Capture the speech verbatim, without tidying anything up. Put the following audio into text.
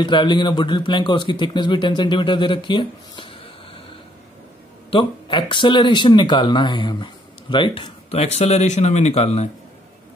Travelling in a wooden plank और उसकी thickness भी टेन सेंटीमीटर दे रखी है। तो एक्सेलरेशन निकालना है हमें, राइट। तो एक्सेलरेशन हमें निकालना है।